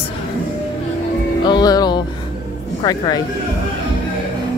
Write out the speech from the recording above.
A little cray-cray.